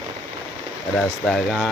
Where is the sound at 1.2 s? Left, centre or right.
Centre.